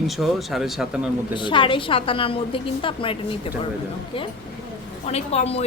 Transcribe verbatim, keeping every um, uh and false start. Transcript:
সহ সাড়ে সাত আনার মধ্যে হয়ে যাবে। সাড়ে সাত আনার মধ্যে কিন্তু আপনারা এটা নিতে পারবেন। ওকে, অনেক কম।